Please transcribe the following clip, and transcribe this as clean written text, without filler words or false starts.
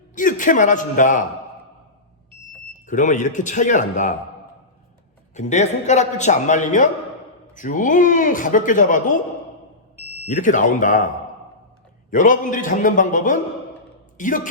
이렇게 말아준다. 그러면 이렇게 차이가 난다. 근데 손가락 끝이 안 말리면 쭉 가볍게 잡아도 이렇게 나온다. 여러분들이 잡는 방법은 이렇게.